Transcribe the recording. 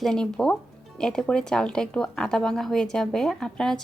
নিব, এতে করে চালটা একটু আদা ভাঙা হয়ে যাবে। আপনারা।